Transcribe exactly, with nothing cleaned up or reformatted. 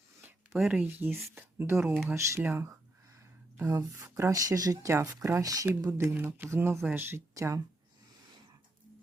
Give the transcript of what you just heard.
Переїзд, дорога, шлях е, в краще життя, в кращий будинок, в нове життя.